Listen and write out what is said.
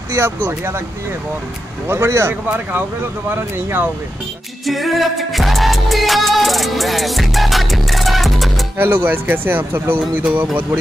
लगती है आपको? बढ़िया लगती है, बहुत बहुत बढ़िया। एक बार खाओगे तो दोबारा नहीं आओगे। हेलो गाइस, कैसे हैं आप सब लोग? उम्मीद होगा बहुत बढ़िया।